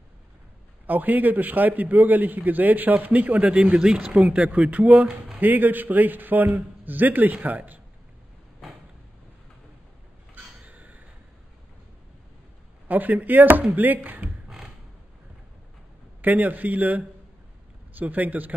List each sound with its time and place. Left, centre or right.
0.8 s a man's voice: right
3.8 s speech: centre
4.3 s a man's voice: right
10.6 s gasp: right
12.8 s a man's voice: right
16.2 s a man's voice: right